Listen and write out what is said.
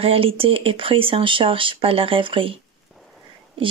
Réalité est prise en charge par la rêverie.